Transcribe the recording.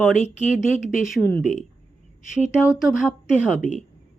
পরে কে দেখবে শুনবে, সেটাও তো ভাবতে হবে।